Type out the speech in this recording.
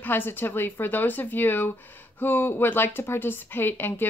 Positively for those of you who would like to participate and give.